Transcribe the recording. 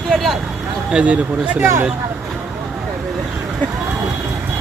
এই যে এর পরে ছেলেপেলে।